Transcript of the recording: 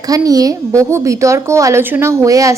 নিয়ে বহু বিতর্ক ও আলোচনা হয়ে।